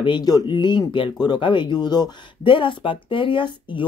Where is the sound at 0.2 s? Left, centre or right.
Left.